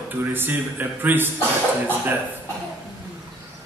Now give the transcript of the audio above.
To receive a priest at his death.